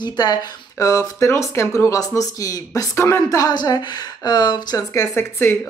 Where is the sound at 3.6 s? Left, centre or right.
Left.